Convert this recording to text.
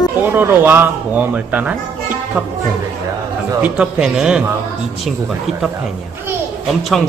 뽀로로와 모험을 떠난 피터팬. 피터팬은 이 친구가 피터팬이야. 엄청.